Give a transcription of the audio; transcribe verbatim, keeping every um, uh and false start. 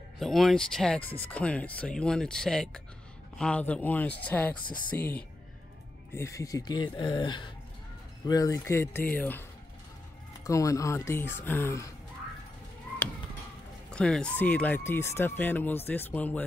The orange tags is clearance, so you wanna check all the orange tags to see if you could get a really good deal going on these um, clearance. See, like these stuffed animals, this one was